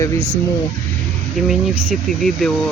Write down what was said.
Візьму. І мені всі ті відео.